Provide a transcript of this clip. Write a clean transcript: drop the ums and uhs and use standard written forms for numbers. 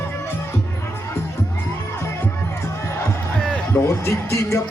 โดนจริงๆครับ